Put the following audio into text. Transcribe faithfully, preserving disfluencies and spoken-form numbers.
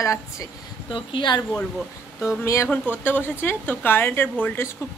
চালাচ্ছে, তো কি আর বলবো। তো মেয়ে এখন পড়তে বসেছে, তো কারেন্টের ভোল্টেজ খুব।